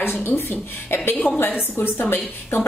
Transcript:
Enfim, é bem completo esse curso também. Então,